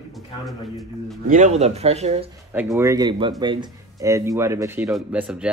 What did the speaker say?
People counting on you to do this. You know the pressures, like we're getting mukbangs, and you want to make sure you don't mess up.